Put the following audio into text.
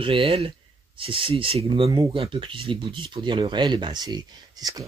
Réel, c'est le même mot un peu qu'utilisent les bouddhistes pour dire le réel, et ben c'est ce que,